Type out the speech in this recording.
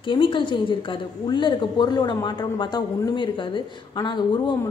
Chemical change இருக்காது. உள்ளே இருக்க பொருளோட மாற்றம்னு பார்த்தா ஒன்றுமே இருக்காது. ஆனால் அது உருவம்.